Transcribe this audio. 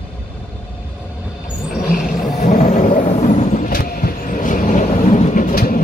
(no speech)